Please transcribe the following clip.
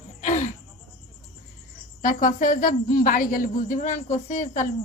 তাই কষে যে বাড়ি গেলে বুঝতে পারবেন, কষে তাহলে।